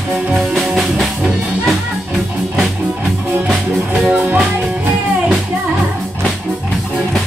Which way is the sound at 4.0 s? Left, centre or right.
Right.